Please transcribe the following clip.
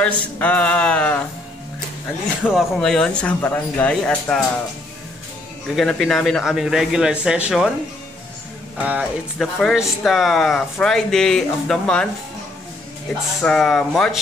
Andito ako ngayon sa barangay at gaganapin namin ang aming regular session. It's the first Friday of the month. It's March.